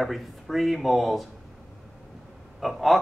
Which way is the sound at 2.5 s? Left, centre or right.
Centre.